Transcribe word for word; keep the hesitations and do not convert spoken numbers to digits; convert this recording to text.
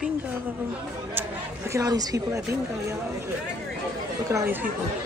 Bingo. Look at all these people at bingo, y'all. Look at all these people.